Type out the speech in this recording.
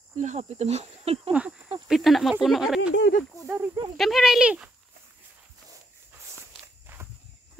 Lahapit mo. Pita na mapuno. Come here, Riley.